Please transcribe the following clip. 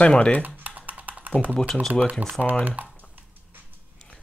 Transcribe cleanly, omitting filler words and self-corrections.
Same idea, bumper buttons are working fine.